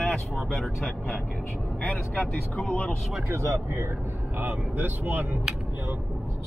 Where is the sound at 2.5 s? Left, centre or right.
Centre.